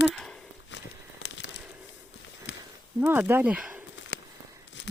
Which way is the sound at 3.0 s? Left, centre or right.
Centre.